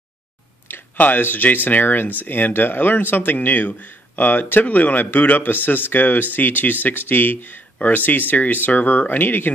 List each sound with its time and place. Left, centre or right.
0.7 s speech: left